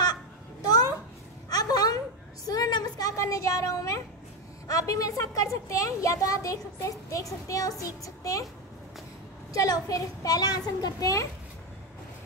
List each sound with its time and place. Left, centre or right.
0.7 s a sound: left
4.6 s a child's voice: left
9.5 s a child's voice: left